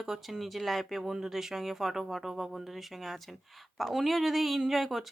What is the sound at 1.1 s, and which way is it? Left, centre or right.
Speech, centre.